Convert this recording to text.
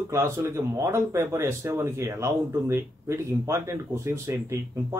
క్లాసులకి model paper SA1కి ఎలా ఉంటుంది, వీటికి ఇంపార్టెంట్ క్వశ్చన్స్ ఏంటి,